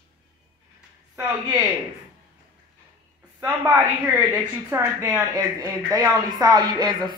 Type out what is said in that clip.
So yes, somebody here that you turned down as they only saw you as a